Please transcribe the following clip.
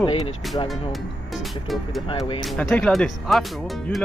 Lane and be driving home since we have to go through the highway and all that. And take it like this. I feel you.